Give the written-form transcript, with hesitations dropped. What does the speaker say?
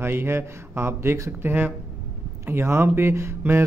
है, आप देख सकते हैं। यहाँ पे मैं।